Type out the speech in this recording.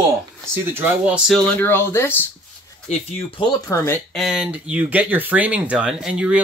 See the drywall sill under all of this? If you pull a permit and you get your framing done and you realize